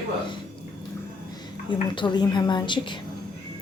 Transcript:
Yumurtalayayım hemencik.